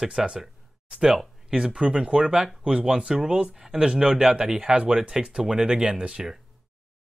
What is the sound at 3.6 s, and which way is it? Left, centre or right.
Speech, centre.